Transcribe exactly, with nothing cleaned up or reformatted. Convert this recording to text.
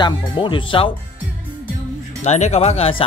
Còn bốn triệu sáu. Đấy, nếu các bác xả.